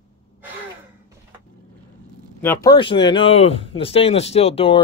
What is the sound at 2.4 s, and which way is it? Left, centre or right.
Speech, centre.